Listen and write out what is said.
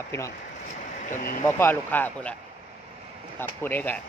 พี่น้อง จนบ่พอลูกค้าพุ้นละครับ ผู้ใดก็